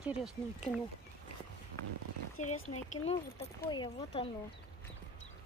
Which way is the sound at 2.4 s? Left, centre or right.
Left.